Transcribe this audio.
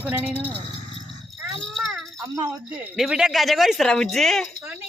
నేను అమ్మ వద్దు. నీ బిడ్డ గజ కొరిస్తారా బుజ్జి?